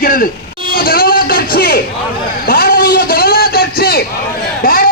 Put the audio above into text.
ஜனதா கட்சி, பாரதிய ஜனதா கட்சி.